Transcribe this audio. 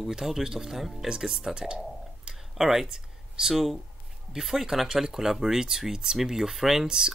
Without waste of time, let's get started. Alright, so before you can actually collaborate with maybe your friends